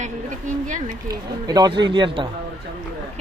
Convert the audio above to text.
এটা কি ইন্ডিয়ান নাকি? এটা হচ্ছে ইন্ডিয়ানটা।